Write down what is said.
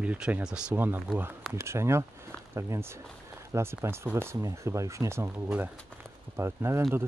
Milczenia, zasłona była milczenia. Tak więc Lasy Państwowe w sumie chyba już nie są w ogóle partnerem do